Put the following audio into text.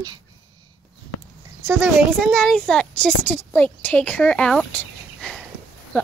So the reason that I thought just to like take her out.